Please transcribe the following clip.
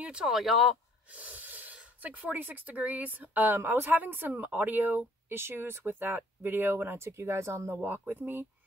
Utah, y'all. It's like 46 degrees. I was having some audio issues with that video when I took you guys on the walk with me.